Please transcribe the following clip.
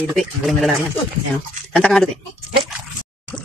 Duti. Ang galing na lalaki yan. Ayan o. Kanta ka nga, Duti.